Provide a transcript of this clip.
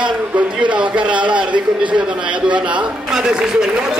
Goitiura bakarra ala erdi kondizioetan aiatu dana. Ematen zizuen.